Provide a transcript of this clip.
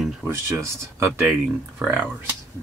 Was just updating for hours.